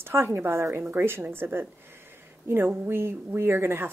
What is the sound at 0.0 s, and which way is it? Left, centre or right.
Speech, right.